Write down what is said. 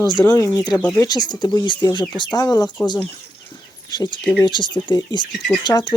Здоров'я, мені треба вичистити, бо їсти я вже поставила козам. Ще тільки вичистити і з-під курчат.